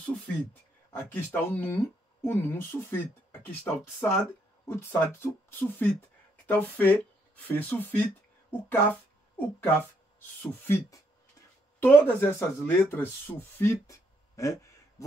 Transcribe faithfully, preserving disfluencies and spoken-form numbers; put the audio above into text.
Sufit. Aqui está o Nun, o Nun sufit. Aqui está o Tsad, o Tsad sufit. Aqui está o Fê, Fê sufit. O Kaf, o Kaf sufit. Todas essas letras sufit, né,